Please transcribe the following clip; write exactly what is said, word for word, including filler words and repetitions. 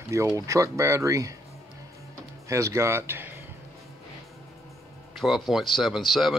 The old truck battery has got twelve point seven seven.